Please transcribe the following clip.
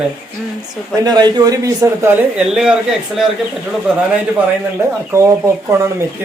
ഇതിന്റെ റേറ്റ് ഒരു പീസ് എടുത്താൽ എല്ലുകാർക്ക് എക്സലുകാർക്ക് പറ്റുള്ളൂ. പ്രധാനമായിട്ട് പറയുന്നുണ്ട്. അക്കോവ പോപ്കോൺ ആണ് മെറ്റീരിയൽ.